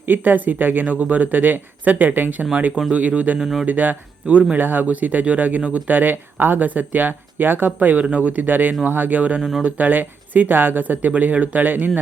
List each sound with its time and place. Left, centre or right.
0.0 s speech: right
3.3 s speech: centre
3.7 s speech: right
9.4 s speech: centre
9.6 s speech: right